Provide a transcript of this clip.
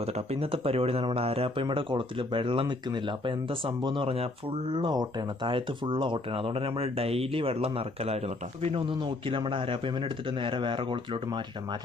അപ്പോൾ ഇന്നത്തെ പരിപാടി നമ്മുടെ അരാപ്പയ്മയുടെ കുളത്തിൽ വെള്ളം നിൽക്കുന്നില്ല. അപ്പോൾ എന്താ സംഭവം എന്ന് പറഞ്ഞാൽ ഫുള്ള് ഓട്ടയാണ്, താഴത്ത് ഫുള്ള് ഓട്ടയാണ്. അതുകൊണ്ട് തന്നെ നമ്മൾ ഡെയിലി വെള്ളം നിറക്കലായിരുന്നു കേട്ടോ. അപ്പോൾ പിന്നെ ഒന്നും നോക്കിയില്ല, നമ്മുടെ അരാപ്പയ്മനെ എടുത്തിട്ട് നേരെ വേറെ കുളത്തിലോട്ട് മാറ്റിയിട്ട്.